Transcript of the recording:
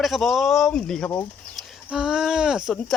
นะครับผม นี่ครับผม สนใจ